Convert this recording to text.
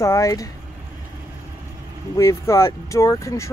Side, we've got door control.